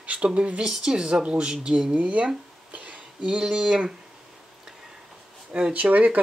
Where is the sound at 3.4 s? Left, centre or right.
Centre.